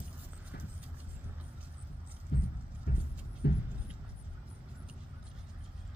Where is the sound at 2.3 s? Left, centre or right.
Left.